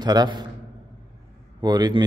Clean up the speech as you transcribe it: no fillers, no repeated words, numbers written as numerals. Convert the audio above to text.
Тараф ворид.